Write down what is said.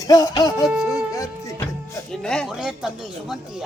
சுகந்தி. என்ன? ஒரே தங்கை சுகந்தியா?